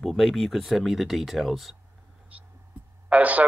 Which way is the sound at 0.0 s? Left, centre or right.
Centre.